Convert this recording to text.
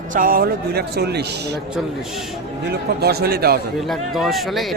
চাওয়া হলো 2,40,000। 2,40,000। 2,10,000 হলে দেওয়া যাবে। 2,10,000 হলে।